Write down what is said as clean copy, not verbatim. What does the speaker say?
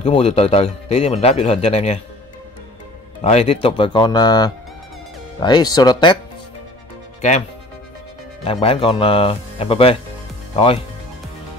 Cứ mua từ từ từ tí thì mình ráp vô hình cho anh em nha. Đây tiếp tục về con đấy Sodatech Cam đang bán con Mbappe rồi.